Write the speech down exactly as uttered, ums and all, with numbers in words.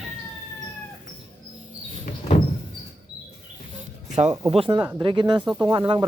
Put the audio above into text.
Sa ubos na na, dire na sa tunga na lang.